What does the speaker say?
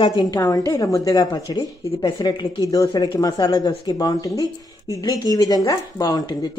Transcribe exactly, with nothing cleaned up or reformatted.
తింటామంటే ఇలా ముద్దగా పచ్చడి. ఇది పెసరట్లకి, దోశలకి, మసాలా దోశకి బాగుంటుంది. ఇడ్లీకి ఈ విధంగా బాగుంటుంది.